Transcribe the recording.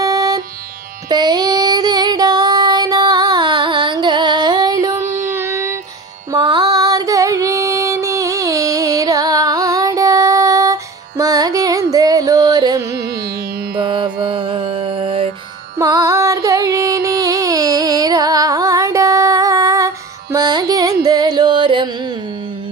பெய்திடாய் நாங்களும் மார்கழி நீராட மகிழ்ந்தலோரம் பவாய். மார்கழி நீராட மகிழ்ந்தலோரம்.